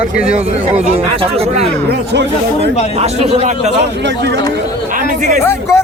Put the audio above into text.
8 KG ওজন, 7 KG ওজন। 800 টাকা। আমি জিজ্ঞাসা।